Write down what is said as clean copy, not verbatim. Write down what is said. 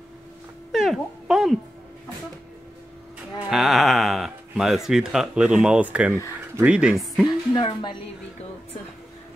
There, on. Yeah. Ah, my sweet little mouse can reading. Normally we go to.